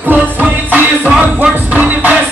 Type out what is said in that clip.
Blood, sweat, and tears, hard work, spending.